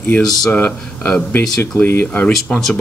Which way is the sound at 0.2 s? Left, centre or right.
Centre.